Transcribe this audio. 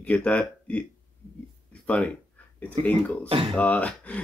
You get that? Funny. It's Ingles.